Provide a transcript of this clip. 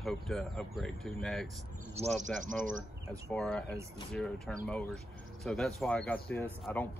Hope to upgrade to next. Love that mower as far as the zero turn mowers. So that's why I got this. I don't